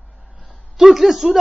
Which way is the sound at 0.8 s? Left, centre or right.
Centre.